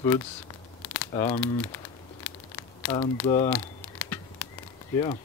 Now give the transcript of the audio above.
Woods. Yeah.